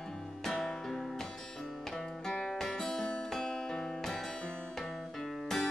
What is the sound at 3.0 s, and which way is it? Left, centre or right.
Music, centre.